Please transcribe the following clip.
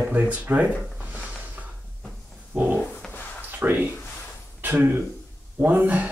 Leg straight. 4, 3, 2, 1.